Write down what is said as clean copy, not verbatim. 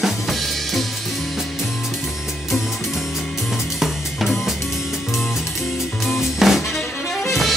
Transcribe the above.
(no speech)